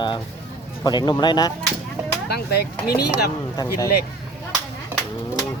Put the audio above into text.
พอเด็กหนุ่มเลยนะ ตั้งแต่มินิกับ ตั้งแต่ กินเหล็ก อืม